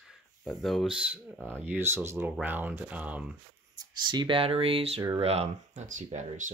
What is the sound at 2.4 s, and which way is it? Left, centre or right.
Speech, right.